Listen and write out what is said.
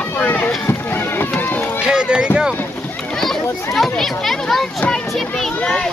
Okay, there you go. Don't try tipping, guys.